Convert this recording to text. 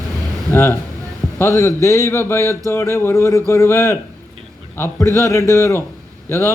பாருங்க, தெய்வ பயத்தோடு ஒருவருக்கொருவர். அப்படி தான் ரெண்டு பேரும். ஏதாவது.